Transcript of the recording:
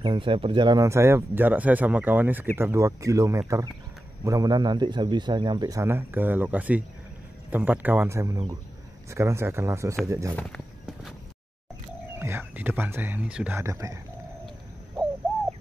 Dan saya perjalanan saya, jarak saya sama kawannya sekitar 2 km. Mudah-mudahan nanti saya bisa nyampe sana ke lokasi tempat kawan saya menunggu. Sekarang saya akan langsung saja jalan. Ya, di depan saya ini sudah ada PR.